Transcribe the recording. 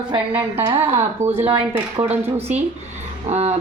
Friend అంట పూజలో ఆయన పెట్టుకోవడం చూసి.